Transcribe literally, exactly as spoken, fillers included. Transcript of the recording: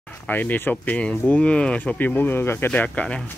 Hari ni shopping bunga, shopping bunga kat kedai akak ni.